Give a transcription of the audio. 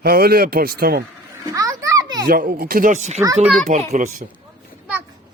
Ha öyle yaparız tamam. Aldı abi. Ya o kadar sıkıntılı bir park orası. Bak.